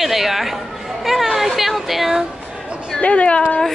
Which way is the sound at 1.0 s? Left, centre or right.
Centre.